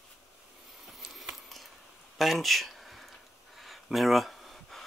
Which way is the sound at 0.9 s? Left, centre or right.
Centre.